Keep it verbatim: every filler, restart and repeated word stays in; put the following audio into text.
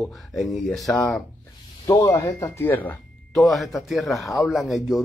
En Iyesá. Todas estas tierras, todas estas tierras hablan el yoruba.